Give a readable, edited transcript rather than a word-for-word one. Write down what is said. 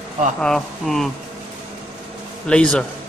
好，好，嗯，Laser。